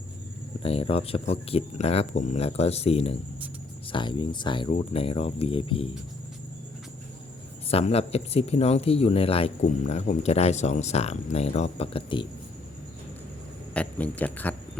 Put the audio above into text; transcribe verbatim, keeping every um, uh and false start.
ในรอบเฉพาะกิจนะครับผมแล้วก็ สี่ หนึ่ง สายวิ่งสายรูดในรอบ VIP สำหรับ FC พี่น้องที่อยู่ในไลน์กลุ่มนะครับผมจะได้ สอง สาม ในรอบปกติ แอดมินจะคัด